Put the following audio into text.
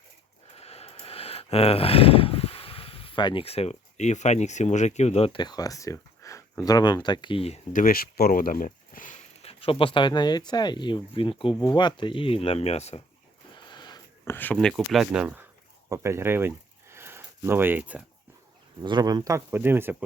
Феніксів і феніксів мужиків до техасців. Зробимо такий движ породами. Щоб поставити на яйця і інкубувати, і на м'ясо. Щоб не купляти нам по 5 гривень нове яйце. Зробимо так, подивимося.